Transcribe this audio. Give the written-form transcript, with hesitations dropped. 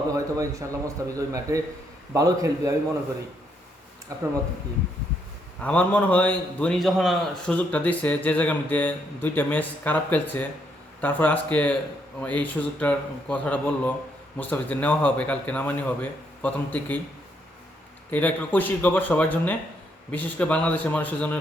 হয়তো বা ইনশাল্লাহ মোস্তাফিজ ওই মাঠে ভালো খেলবে আমি মনে করি। আপনার মত কি? আমার মনে হয় ধোনি যখন সুযোগটা দিছে, যে জায়গার মধ্যে দুইটা ম্যাচ খারাপ খেলছে, তারপর আজকে এই সুযোগটার কথাটা বললো মুস্তাফিজের নেওয়া হবে, কালকে নামানি হবে প্রথম থেকেই। এটা একটা খুশির খবর সবার জন্যে, বিশেষ করে বাংলাদেশের মানুষের জন্য।